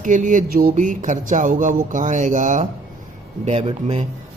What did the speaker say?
के लिए जो भी खर्चा होगा वो कहाँ आएगा, डेबिट में।